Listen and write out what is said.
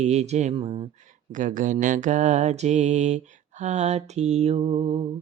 જેમ ગગન ગાજે હાથીઓ.